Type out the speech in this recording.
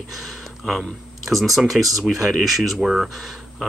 Because in some cases we've had issues where